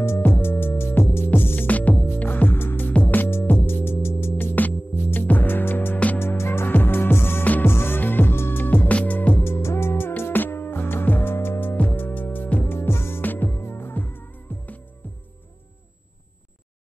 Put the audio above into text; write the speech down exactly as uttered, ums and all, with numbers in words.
(no speech)